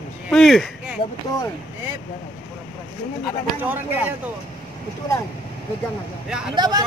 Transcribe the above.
Wih. Ya betul. Ini ada bocoran kayaknya tuh. Betulan. Pegang aja. Ya, ada.